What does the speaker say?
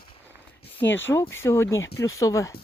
Сніжок сьогодні плюсова.